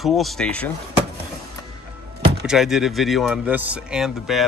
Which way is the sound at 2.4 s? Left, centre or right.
Centre.